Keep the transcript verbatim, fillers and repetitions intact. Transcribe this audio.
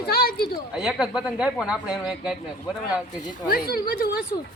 જવા દીધો. આ એક જ પતંગ કાપ્યો ને આપણે એનો એક કાપી નાખ્યો, બરાબર? આ કે જીતવા નહીં. વસૂલ, બધું વસૂલ.